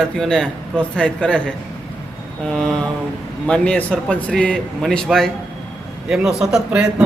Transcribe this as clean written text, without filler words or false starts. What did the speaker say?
વિદ્યાર્થીઓને પ્રોત્સાહિત કરે છે. માનનીય સરપંચ શ્રી મનીષભાઈ, એમનો સતત પ્રયત્ન.